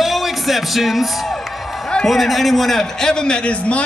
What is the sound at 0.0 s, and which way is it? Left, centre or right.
Music, centre.